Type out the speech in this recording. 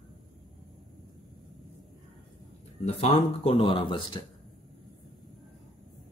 இந்த ஃபார்முக்கு கொண்டு வரோம் ஃபஸ்ட்டு.